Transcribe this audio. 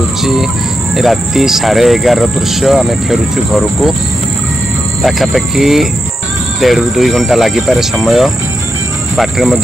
ହେଉଛି ରାତି 11:30 ଦୃଶ୍ୟ। ଆମେ ଫେରୁଛୁ ଘରକୁ। ପାଖାପାଖି 1.5ରୁ 2 ଘଣ୍ଟା ଲାଗିପାରେ ସମୟ। ବାଟରେ ମଧ୍ୟ।